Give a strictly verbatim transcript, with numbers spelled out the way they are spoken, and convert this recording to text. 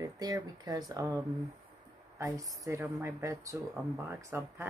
It there because um I sit on my bed to unbox, unpack.